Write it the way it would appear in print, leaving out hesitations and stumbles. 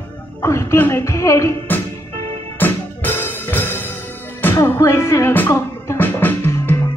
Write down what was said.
规定会替你讨回一个公道。